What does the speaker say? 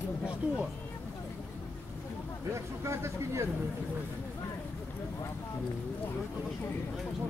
Что? Якщо карточки нет.